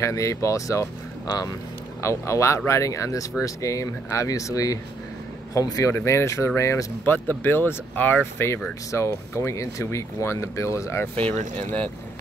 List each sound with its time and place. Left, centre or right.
0.0 s speech: left
2.0 s speech: left
5.5 s speech: left
5.9 s speech: left
7.1 s speech: left
8.9 s speech: left
11.1 s speech: left